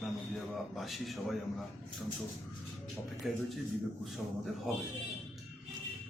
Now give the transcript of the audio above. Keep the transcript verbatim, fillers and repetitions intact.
নদিয়াবাসী সবাই আমরা অত্যন্ত অপেক্ষায় রয়েছি, বিবেক উৎসব আমাদের হবে।